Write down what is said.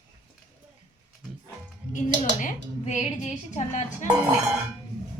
ఇందులోనే వేడి చేసి చల్లార్చిన నూనె.